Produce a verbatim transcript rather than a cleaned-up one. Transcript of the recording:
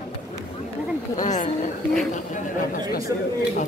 Mas, mas.